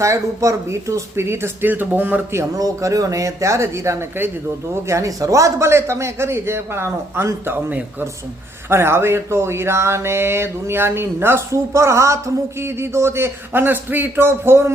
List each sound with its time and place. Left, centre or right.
0.0 s speech: right
1.6 s speech: right
2.3 s speech: right